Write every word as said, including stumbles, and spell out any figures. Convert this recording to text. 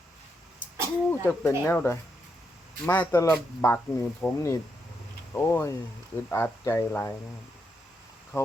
อู้จะเป็นแนวใด มาแต่ละบักนี่ผมนี่ โอ้ยอึดอัดใจหลายนะครับ